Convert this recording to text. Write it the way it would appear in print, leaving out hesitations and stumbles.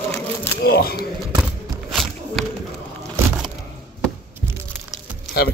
Ugh. Have a